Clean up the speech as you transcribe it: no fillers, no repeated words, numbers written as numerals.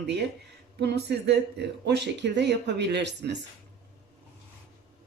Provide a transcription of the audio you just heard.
Diye. Bunu siz de o şekilde yapabilirsiniz.